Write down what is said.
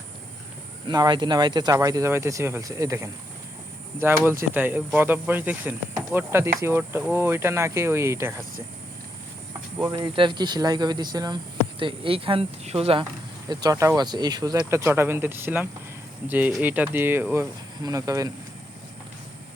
নাবাইতে নাবাইতে চাবাইতে চাবাইতে ছিপে ফেলছে। এই দেখেন, যা বলছি তাই, বদ অভ্যাস দেখছেন। ওরটা দিছি, ওরটা ও ওইটা না খেয়ে ওই এইটা খাচ্ছে। ববে এইটা আর কি সেলাই করে দিছিলাম। তো এইখান সোজা চটাও আছে, এই সোজা একটা চটা বেঁধে দিছিলাম যে এইটা দিয়ে ও মনে করেন।